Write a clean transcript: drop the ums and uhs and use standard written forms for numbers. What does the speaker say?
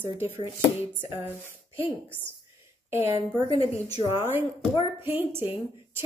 Or different shades of pinks. And we're going to be drawing or painting.